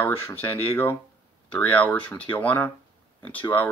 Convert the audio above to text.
Hours from San Diego, 3 hours from Tijuana, and 2 hours.